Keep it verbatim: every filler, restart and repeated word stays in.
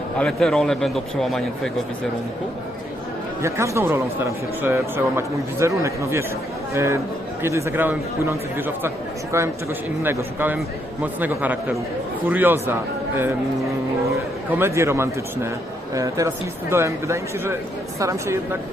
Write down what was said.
Ale te role będą przełamaniem twojego wizerunku? Ja każdą rolą staram się prze, przełamać mój wizerunek, no wiesz, e, kiedy zagrałem w Płynących wieżowcach, szukałem czegoś innego, szukałem mocnego charakteru, furioza, em, komedie romantyczne, e, teraz Listy do M. Wydaje mi się, że staram się jednak.